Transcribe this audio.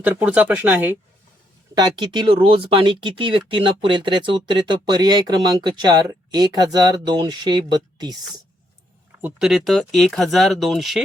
तर पुढचा प्रश्न आहे, टाकीतील रोज पाणी किती व्यक्तींना पुरेल? तर याचं उत्तर येतं पर्याय क्रमांक 4, 1232. उत्तर येतं 1200.